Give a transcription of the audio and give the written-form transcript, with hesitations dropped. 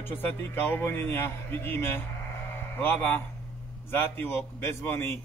Čo sa týka ovlnenia, vidíme hlava, zátylok bez vlny.